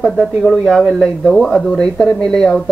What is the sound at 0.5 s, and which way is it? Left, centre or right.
Speech, centre.